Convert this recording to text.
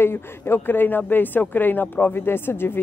Eu creio na bênção, eu creio na providência divina.